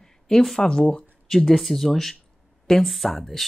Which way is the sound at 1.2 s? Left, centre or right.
Centre.